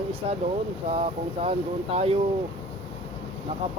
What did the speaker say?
Isa doon sa kung saan doon tayo.